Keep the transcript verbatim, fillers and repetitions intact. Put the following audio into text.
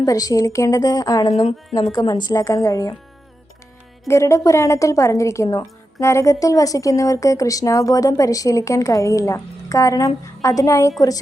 പരിശീലിക്കേണ്ടത് ആണെന്നും നമുക്ക് മനസ്സിലാക്കാൻ കഴിയും. ഗരുഡ പുരാണത്തിൽ പറഞ്ഞിരിക്കുന്നു, നരകത്തിൽ വസിക്കുന്നവർക്ക് കൃഷ്ണാവബോധം പരിശീലിക്കാൻ കഴിയില്ല. കാരണം അതിനായി കുറച്ച്.